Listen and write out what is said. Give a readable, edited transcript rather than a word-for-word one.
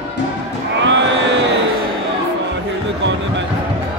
Ej, for helvede grønne mand.